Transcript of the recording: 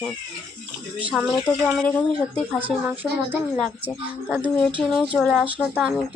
সামনে থেকে আমি দেখেছি সত্যি খাসির মাংসের মতন লাগছে। তা ধুয়ে টুয়ে নিয়ে চলে আসলো। তো আমি একটু।